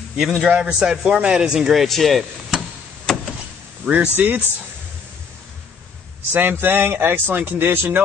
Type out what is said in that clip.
Even the driver's side floor mat is in great shape. Rear seats, same thing, excellent condition. No